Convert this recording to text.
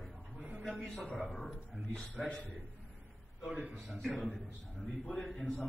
We took a piece of rubber and we stretched it 30%, 70%, and we put it in some